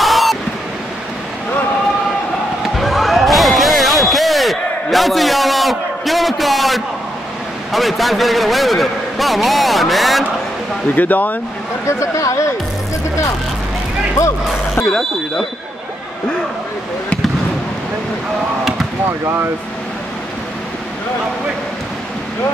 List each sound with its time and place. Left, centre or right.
0.0 s waves: centre
2.8 s a sound: centre
7.7 s a man's voice: centre
11.0 s speech: left
12.0 s speech: left
14.9 s speech: centre